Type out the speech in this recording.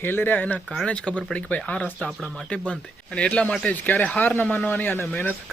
ખેલ રહ્યા, એના કારણે જ ખબર પડી કે ભાઈ, આ રસ્તા આપણા માટે બંધ છે. અને એટલા માટે જ ક્યારે હાર ન માનવાની અને મહેનત.